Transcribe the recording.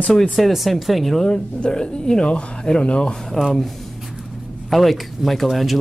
So we'd say the same thing, you know, I don't know. I like Michelangelo.